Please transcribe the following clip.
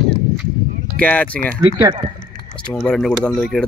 கேட்சுங்க. Wicket. First 3 பால் 2 கொடுத்தா அந்த wicket.